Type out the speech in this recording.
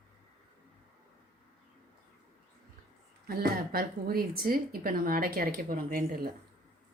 நல்லா பருப்பு ஊறிடுச்சு. இப்போ நம்ம அடைக்க அரைக்க போகிறோம் கிரைண்டரில்.